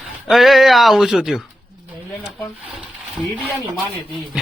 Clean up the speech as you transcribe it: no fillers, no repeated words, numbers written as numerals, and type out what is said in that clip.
એ આ શું થયું? લઈ લેને પણ મીડિયાની માને.